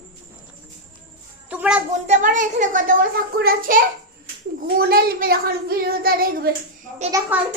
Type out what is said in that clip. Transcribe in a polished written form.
তোমরা গুনতে পারো এখানে কতগুলো ঠাকুর আছে? গুনে নিবে যখন ভিডিওটা দেখবে। এটা।